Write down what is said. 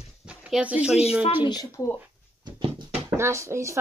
He has the Does his family 2019. support? Nice. His